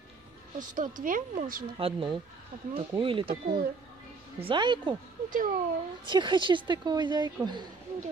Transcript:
А что, две можно? Одну. Одну? Такую или такую? Зайку? Да. Ты хочешь такую зайку? Да.